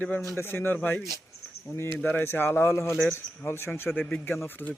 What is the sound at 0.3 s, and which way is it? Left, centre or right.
A man's voice, left.